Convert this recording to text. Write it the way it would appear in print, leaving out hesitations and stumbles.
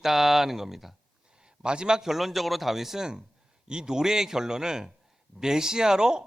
있다는 겁니다. 마지막 결론적으로 다윗은 이 노래의 결론을 메시아로